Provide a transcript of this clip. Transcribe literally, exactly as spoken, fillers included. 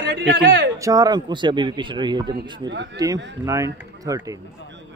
लेकिन चार अंकों से अभी भी पिछड़ रही है जम्मू कश्मीर की team, nine thirteen.